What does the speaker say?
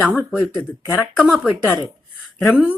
போயிட்டது. கிறக்கமா போயிட்டாரு. ரொம்ப.